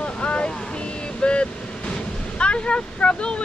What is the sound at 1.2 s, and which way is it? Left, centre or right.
Waves, left.